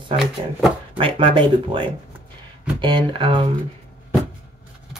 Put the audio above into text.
Something. My baby boy. And